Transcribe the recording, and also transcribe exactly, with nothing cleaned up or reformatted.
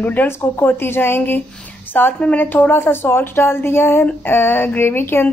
Noodles cook होती जाएंगी। साथ में मैंने थोड़ा सा सॉल्ट डाल दिया है ग्रेवी के अंदर।